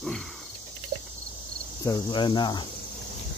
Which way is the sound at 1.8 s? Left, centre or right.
Centre.